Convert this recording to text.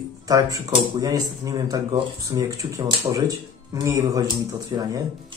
Tak przy kołku. Ja niestety nie umiem tak go w sumie kciukiem otworzyć. Mniej wychodzi mi to otwieranie.